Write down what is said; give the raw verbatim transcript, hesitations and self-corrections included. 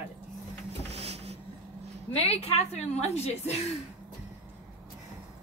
Mary Catherine lunges.